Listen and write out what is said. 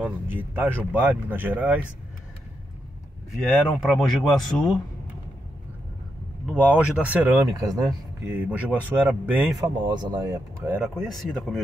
De Itajubá, Minas Gerais, vieram para Mogi Guaçu no auge das cerâmicas, né? Que Mogi Guaçu era bem famosa na época, era conhecida como eu